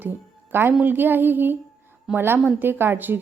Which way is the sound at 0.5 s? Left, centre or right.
Right.